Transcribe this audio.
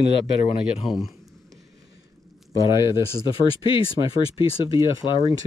It up better when I get home. But this is the first piece, my first piece of the flowering